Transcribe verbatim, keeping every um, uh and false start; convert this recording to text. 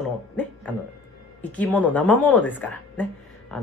のね、あの、生き物、生物ですからね。あの